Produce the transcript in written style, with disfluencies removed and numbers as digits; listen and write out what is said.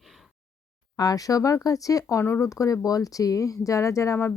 আর সবার কাছে অনুরোধ করে বলছি, যারা যারা আমার